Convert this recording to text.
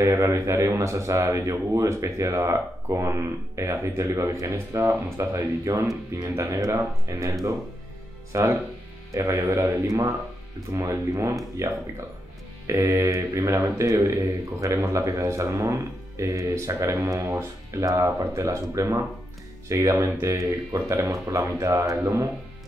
Realizaré una salsa de yogur especiada con aceite de oliva virgen extra, mostaza de Dijon, pimienta negra, eneldo, sal, ralladura de lima, el zumo del limón y ajo picado. Primeramente cogeremos la pieza de salmón, sacaremos la parte de la suprema, seguidamente cortaremos por la mitad el lomo.